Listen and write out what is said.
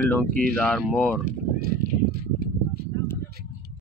Donkeys are more.